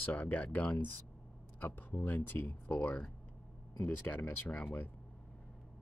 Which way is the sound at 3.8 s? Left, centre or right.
Left.